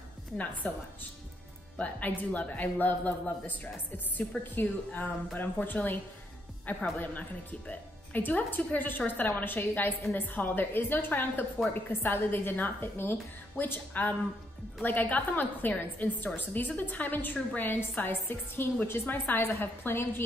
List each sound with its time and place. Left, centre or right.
0.6 s speech: left